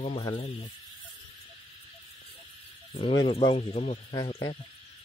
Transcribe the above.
Có một hạt lép này. Nguyên một bông chỉ có một hai hạt lép.